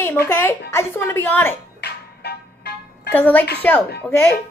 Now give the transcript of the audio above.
Okay? I just want to be on it. Because I like the show, okay?